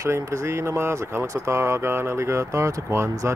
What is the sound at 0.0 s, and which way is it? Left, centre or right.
Speech, right.